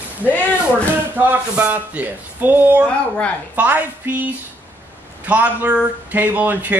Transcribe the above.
Then we're going to talk about this. 5-piece toddler table and chair.